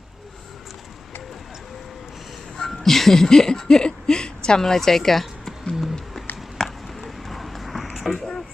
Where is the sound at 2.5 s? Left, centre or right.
Centre.